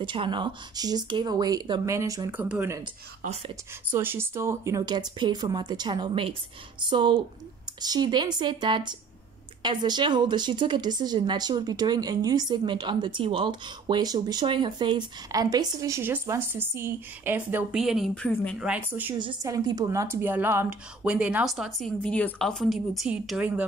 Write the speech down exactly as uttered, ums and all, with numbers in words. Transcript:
The channel. She just gave away the management component of it. So she still, you know, gets paid from what the channel makes. So she then said that as a shareholder, she took a decision that she would be doing a new segment on the Tea World where she'll be showing her face, and basically she just wants to see if there'll be any improvement, right? So she was just telling people not to be alarmed when they now start seeing videos of Ndibu Tea doing the